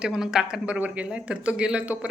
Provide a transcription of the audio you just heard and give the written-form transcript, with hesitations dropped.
ते म्हणून काकांबरोबर गेलाय, तर तो गेलाय तोपर्यंत.